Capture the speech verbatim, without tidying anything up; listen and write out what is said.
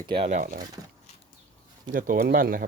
แกะแล้วนะครับ มันจะตัวมันๆนะครับ